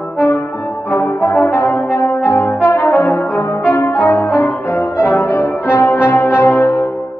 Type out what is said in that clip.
(no speech)